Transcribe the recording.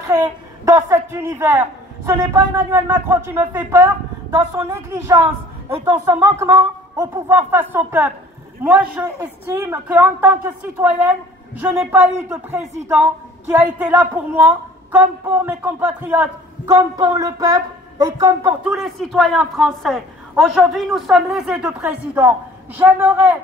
Créé dans cet univers. Ce n'est pas Emmanuel Macron qui me fait peur dans son négligence et dans son manquement au pouvoir face au peuple. Moi, je estime qu'en tant que citoyenne, je n'ai pas eu de président qui a été là pour moi, comme pour mes compatriotes, comme pour le peuple et comme pour tous les citoyens français. Aujourd'hui, nous sommes lésés de président. J'aimerais